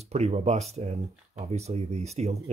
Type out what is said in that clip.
Pretty robust, and obviously the steel